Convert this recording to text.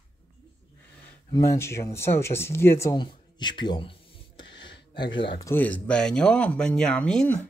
Męczyć, one cały czas jedzą i śpią. Także tak, tu jest Benio, Benjamin.